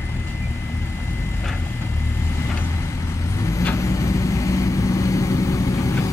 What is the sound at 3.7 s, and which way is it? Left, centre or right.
Vehicle, left.